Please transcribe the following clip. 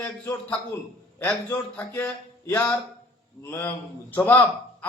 একজোট থাকুন, একজোট থাকে ইয়ার জবাব।